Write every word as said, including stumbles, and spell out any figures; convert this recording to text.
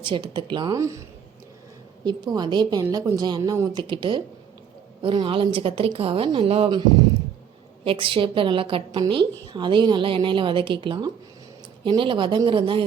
எடுத்துக்கலாம். இப்போது அதே பேனில் கொஞ்சம் எண்ணெய் ஊற்றிக்கிட்டு ஒரு நாலஞ்சு கத்திரிக்காவை நல்லா எக்ஸ் ஷேப்பில் நல்லா கட் பண்ணி அதையும் நல்லா எண்ணெயில் வதக்கிக்கலாம். எண்ணெயில் வதங்குறது தான்.